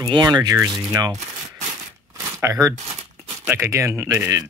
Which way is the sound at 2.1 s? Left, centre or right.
Right.